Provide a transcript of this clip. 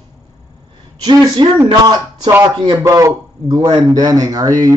Juice, you're not talking about Glendening, are you? You